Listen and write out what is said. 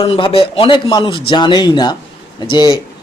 ভাবে অনেক মানুষ জানেই না যে।